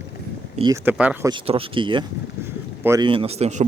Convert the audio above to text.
Їх тепер хоч трошки є, порівняно з тим, що